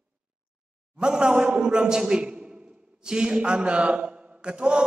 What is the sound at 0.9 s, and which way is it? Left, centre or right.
A man's voice, centre.